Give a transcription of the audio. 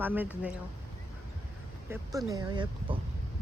마음에 드네요. 예쁘네요, 예뻐.